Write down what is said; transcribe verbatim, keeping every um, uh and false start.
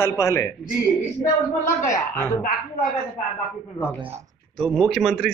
साल पहले। जी, इसमें उसमें लग गया, हाँ। जो बाकी रह गया तो बाकी फिर रह गया। तो मुख्यमंत्री।